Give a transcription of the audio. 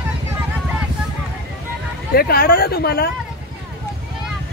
हे काढा ना तुम्हाला.